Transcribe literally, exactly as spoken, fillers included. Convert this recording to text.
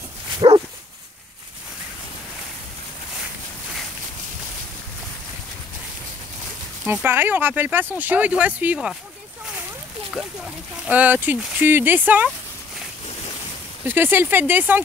Bon, pareil, on rappelle pas son chiot, il doit suivre. On descend et on monte ou on monte et on descend? Euh, tu, tu descends? Parce que c'est le fait de descendre.